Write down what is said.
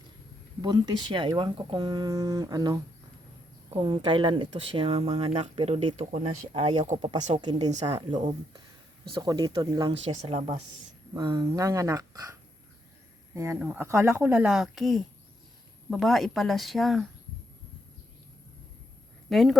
Buntis siya. Iwan ko kung ano, kung kailan ito siya manganak. Pero dito ko na siya, ayaw ko papasukin din sa loob. Gusto ko dito lang siya sa labas. Manganganak. Ayan oh. Akala ko lalaki. Babae pala siya. Ngayon ko